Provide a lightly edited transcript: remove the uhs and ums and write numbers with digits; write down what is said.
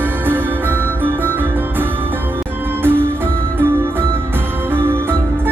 (no speech)